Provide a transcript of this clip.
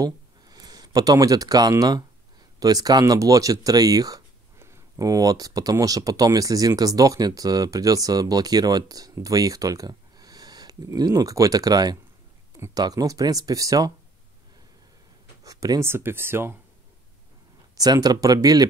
Потом идет Канна. То есть Канна блочит троих. Вот, потому что потом, если Зинка сдохнет, придется блокировать двоих только. Ну, какой-то край. Так, ну, в принципе, все. В принципе, все. Центр пробили.